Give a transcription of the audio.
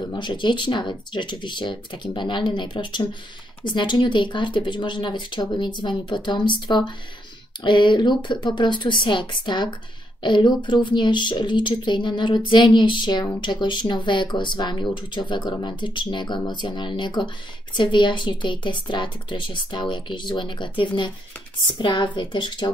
Może dzieci nawet rzeczywiście w takim banalnym, najprostszym znaczeniu tej karty, być może nawet chciałby mieć z Wami potomstwo lub po prostu seks, tak? Lub również liczy tutaj na narodzenie się czegoś nowego z Wami, uczuciowego, romantycznego, emocjonalnego. Chce wyjaśnić tutaj te straty, które się stały, jakieś złe, negatywne sprawy. Też chciałby